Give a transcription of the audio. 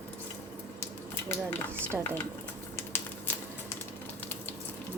చూడండి, స్టార్ట్ అయింది.